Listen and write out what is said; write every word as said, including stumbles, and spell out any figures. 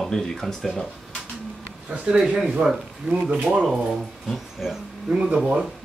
Complains he can't stand up. Castration is what? Remove the ball or Hmm? Yeah. Remove the ball?